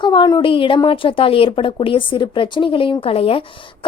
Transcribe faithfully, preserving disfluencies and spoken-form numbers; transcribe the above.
பகவானுடைய இடமாற்றத்தால் ஏற்படக்கூடிய சிறு பிரச்சனைகளையும் களைய.